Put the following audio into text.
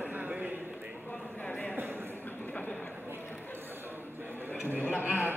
Chủ yếu là A.